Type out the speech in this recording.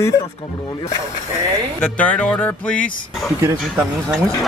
Cabrón. Okay. The third order, please. ¿Tú quieres un también sándwich?